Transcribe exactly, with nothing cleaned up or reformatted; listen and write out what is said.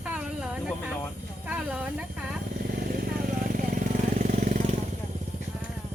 ข้าวร้อนๆ นึกว่าไม่ร้อน ข้าวร้อนนะคะมีข้าวร้อนแกงร้อน ค่ะ